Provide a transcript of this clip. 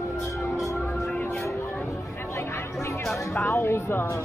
Got baozi.